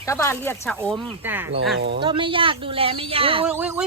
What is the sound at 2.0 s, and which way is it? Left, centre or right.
Speech, centre.